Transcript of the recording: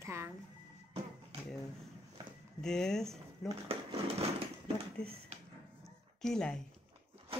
Tongue. Yes. This, look. Look this. Kilay.